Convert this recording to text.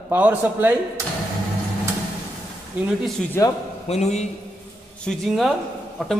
Power supply unit is switch off. When we switching on, automatically.